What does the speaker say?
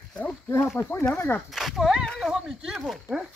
É o quê, rapaz? Foi nada, gato. Foi, eu vou mentir, vô. É?